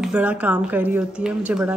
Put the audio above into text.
बड़ा काम कर रही होती है, मुझे बड़ा।